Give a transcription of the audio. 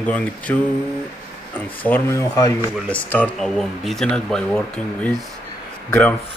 Going to inform you how you will start our own business by working with Gram.